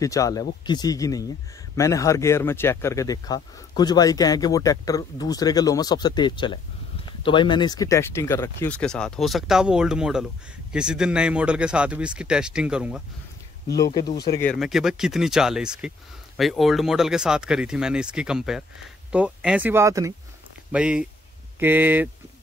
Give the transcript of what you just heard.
की चाल है वो किसी की नहीं है। मैंने हर गियर में चेक करके देखा। कुछ भाई कहें कि वो ट्रैक्टर दूसरे के लो में सबसे तेज चले, तो भाई मैंने इसकी टेस्टिंग कर रखी है उसके साथ। हो सकता है वो ओल्ड मॉडल हो, किसी दिन नए मॉडल के साथ भी इसकी टेस्टिंग करूंगा लो के दूसरे गियर में कि भाई कितनी चाल है इसकी। भाई ओल्ड मॉडल के साथ करी थी मैंने इसकी कंपेयर, तो ऐसी बात नहीं भाई कि।